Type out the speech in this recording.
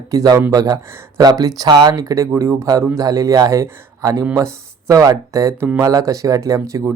नक्की जाऊन बघा. तर आपली छान इकडे गुढी उभारून झालेली आहे आणि मस्त वाटतंय. तुम्हाला कशी वाटली आमची गुढी?